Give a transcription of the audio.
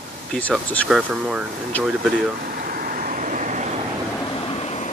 Peace out, subscribe for more, and enjoy the video.